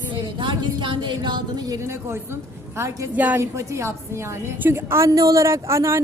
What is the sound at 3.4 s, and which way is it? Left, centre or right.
Speech, right.